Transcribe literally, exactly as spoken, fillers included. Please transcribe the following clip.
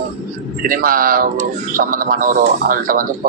Cinema சம்மந்தமான ஒரு ஆள்கிட்ட வந்து.